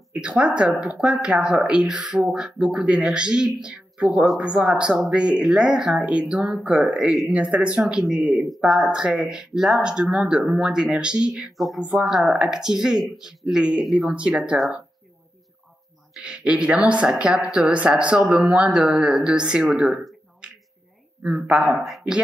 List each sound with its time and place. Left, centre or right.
0.1 s speech: centre
7.1 s speech: centre
7.3 s speech: centre
11.5 s speech: centre
16.2 s speech: centre
20.4 s finger snapping: centre
21.2 s speech: centre
21.8 s speech: centre